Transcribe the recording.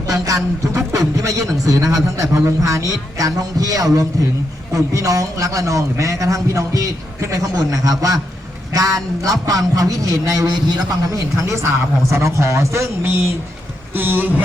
ตรงกันทุกๆ กลุ่มที่มายื่นหนังสือนะครับ ตั้งแต่พะวงพาณิชย์การท่องเที่ยวรวมถึงกลุ่มพี่น้องรักระนองหรือแม้กระทั่งพี่น้องที่ขึ้นไปข้างบนนะครับว่าการรับฟังความคิดเห็นในเวทีรับฟังความคิดเห็นครั้งที่ 3 ของสนขซึ่งมี E.